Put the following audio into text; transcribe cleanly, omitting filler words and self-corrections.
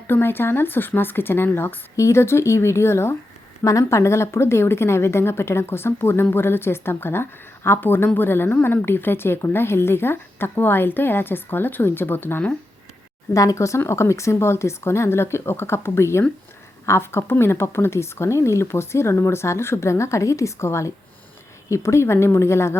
To my channel Sushma's kitchen and vlogs. ఈరోజు ఈ వీడియోలో మనం పండుగలప్పుడు దేవుడికి నైవేద్యంగా పెట్టడం కోసం పూర్ణం బూరెలు చేస్తాం కదా, ఆ పూర్ణం బూరెలను మనం డీప్ ఫ్రై చేయకుండా హెల్తీగా తక్కువ ఆయిల్తో ఎలా చేసుకోవాలో చూపించబోతున్నాను. దానికోసం ఒక మిక్సింగ్ బౌల్ తీసుకొని అందులోకి ఒక కప్పు బియ్యం, హాఫ్ కప్పు మినపప్పును తీసుకొని నీళ్లు పోసి 2-3 సార్లు శుభ్రంగా కడిగి తీసుకోవాలి. ఇప్పుడు ఇవన్నీ మునిగేలాగా.